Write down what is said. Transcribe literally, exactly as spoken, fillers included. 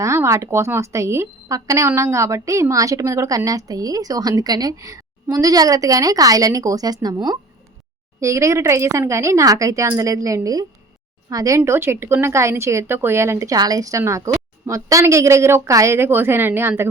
వాటి కోసం వస్తాయి. పక్కనే ఉన్నాం కాబట్టి మా చెట్టు మీద కూడా కన్నేస్తాయి. సో అందుకనే ముందు జాగ్రత్తగానే కాయలన్నీ కోసేస్తున్నాము. ఎగిరెగిరి ట్రై చేశాను కానీ నాకైతే అందలేదులేండి. అదేంటో చెట్టుకున్న కాయని చేతితో కోయాలంటే చాలా ఇష్టం నాకు. మొత్తానికి ఎగిరెగిరి ఒక కాయ అయితే కోసానండి. అంతకు.